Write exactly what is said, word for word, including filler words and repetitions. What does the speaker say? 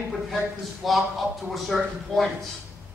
Protect his flock up to a certain point.